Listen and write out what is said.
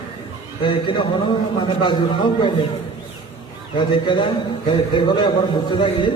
Te ekkene hono mane bajibar hono upai nei. Te dekke de, te bole abar Buddho dagi.